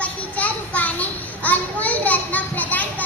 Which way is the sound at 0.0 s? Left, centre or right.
Left.